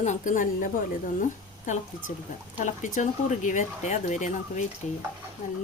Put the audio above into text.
നമുക്ക് നല്ല പോലെ ഇതൊന്ന് തിളപ്പിച്ചെടുക്കാം. തിളപ്പിച്ചൊന്ന് കുറുകി വരട്ടെ, അതുവരെ നമുക്ക് വെയിറ്റ് ചെയ്യാം. നല്ല